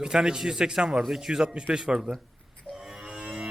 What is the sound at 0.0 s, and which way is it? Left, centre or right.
Speech, centre.